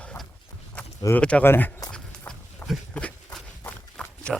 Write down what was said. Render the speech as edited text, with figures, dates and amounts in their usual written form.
어짜가네. 자.